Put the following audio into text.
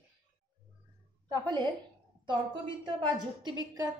তাহলে তর্কবিদ্যা বা যুক্তিবিজ্ঞান।